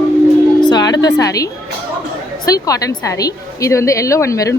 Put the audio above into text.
So அடுத்த saree silk cotton saree. இது வந்து yellow and maroon.